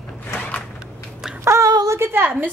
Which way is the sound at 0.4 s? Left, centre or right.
Left.